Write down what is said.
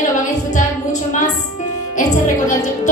Lo van a disfrutar mucho más este recordatorio.